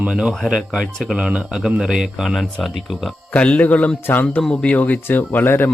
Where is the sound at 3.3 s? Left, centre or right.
Left.